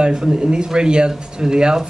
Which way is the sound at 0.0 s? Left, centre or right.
Right.